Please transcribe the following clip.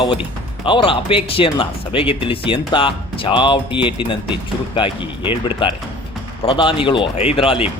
ಓದಿ ಅವರ ಅಪೇಕ್ಷೆಯನ್ನು ಸಭೆಗೆ ತಿಳಿಸಿ ಅಂತ ಚಾವಟಿ ಏಟಿನಂತೆ ಚುರುಕಾಗಿ ಹೇಳ್ಬಿಡ್ತಾರೆ. ಪ್ರಧಾನಿಗಳು ಹೈದರಾಲಿ.